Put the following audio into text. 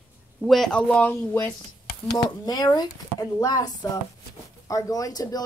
Along with Merrick and Lassa, are going to build.